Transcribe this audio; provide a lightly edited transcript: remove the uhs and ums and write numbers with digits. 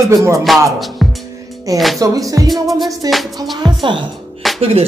Little bit more modern. And so we said, you know what, let's stay at the Palazzo. Look at this.